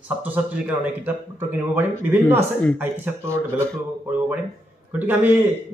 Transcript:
ছাত্ৰ ছাত্ৰীৰ কাৰণে কিতাপ পত্ৰ কিনিব পাৰিম, বিভিন্ন আছে, IT ছেক্টৰৰ ডেভেলপ কৰিব পাৰিম। গতিকে আমি।